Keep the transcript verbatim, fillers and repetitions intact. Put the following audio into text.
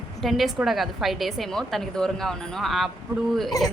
Ten days కూడా కాదు, five days ఏమో తనకి దూరంగా ఉన్నాను. అప్పుడు.